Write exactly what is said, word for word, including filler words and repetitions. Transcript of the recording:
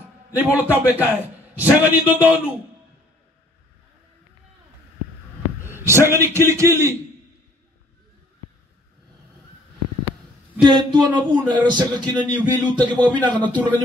Ni bolo tambe kai. Sega ni dondonu. Sega ni kilikili. De dua na buna era sega kina ni velu take bawina kana turga.